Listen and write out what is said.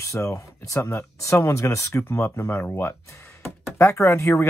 So it's something that someone's going to scoop them up no matter what. Back around here, we got